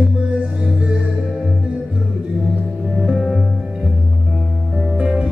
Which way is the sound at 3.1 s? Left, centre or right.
Centre.